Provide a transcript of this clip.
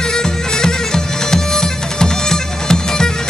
(no speech)